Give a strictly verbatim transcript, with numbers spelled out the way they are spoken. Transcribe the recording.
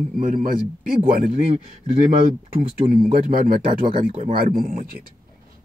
Mazibig one rine matombstone, mungati vanhu vatatu vakavigwa ari munhu mumwe chete.